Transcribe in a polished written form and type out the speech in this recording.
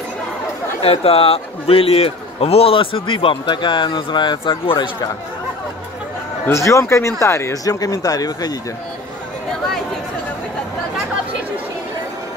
Это были волосы дыбом, такая называется горочка. Ждем комментарии, выходите. Давайте, все, на выход. Как вообще ощущения?